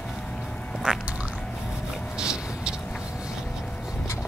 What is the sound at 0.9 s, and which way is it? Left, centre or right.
Duck, centre.